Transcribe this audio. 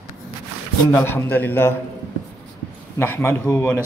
Innal hamdalillah nahmaduhu wa.